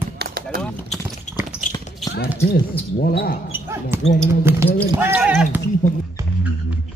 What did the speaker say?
Marquez, wala. Nakuha ni number 7. Ang sipag.